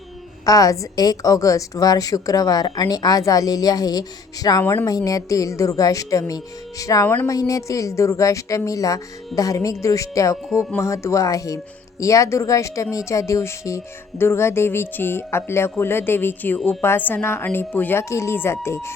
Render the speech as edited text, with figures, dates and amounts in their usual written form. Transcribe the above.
आज 1 ऑगस्ट, वार शुक्रवार आणि आज आलेली आहे श्रावण महिन्यातील दुर्गाष्टमी. श्रावण महिन्यातील दुर्गाष्टमीला धार्मिकदृष्ट्या खूप महत्त्व आहे. या दुर्गाष्टमीच्या दिवशी दुर्गादेवीची, आपल्या कुलदेवीची उपासना आणि पूजा केली जाते.